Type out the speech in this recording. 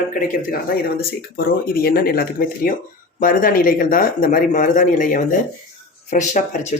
கிடைக்கிறதுக்காக தான் இதை வந்து சேர்க்க போகிறோம். இது என்னன்னு எல்லாத்துக்குமே தெரியும். மருதாணி இலைகள் தான். இந்த மாதிரி மருதாணி இலையை வந்து ஃப்ரெஷ்ஷாக பறித்து.